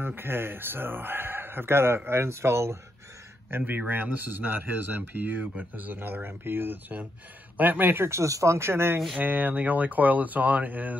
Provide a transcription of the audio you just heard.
Okay, so I've got I installed NVRAM. This is not his MPU, but this is another MPU that's in. Lamp matrix is functioning, and the only coil that's on is